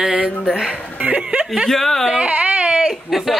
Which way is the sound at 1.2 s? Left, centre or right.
Centre.